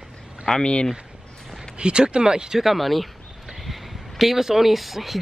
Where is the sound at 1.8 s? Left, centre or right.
Right.